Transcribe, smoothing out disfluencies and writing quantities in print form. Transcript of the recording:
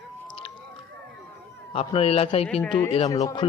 আপনার এলাকায় কিন্তু এরম লক্ষ।